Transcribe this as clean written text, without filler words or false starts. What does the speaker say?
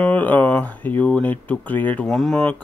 You need to create one more